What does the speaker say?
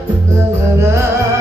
La, la, la.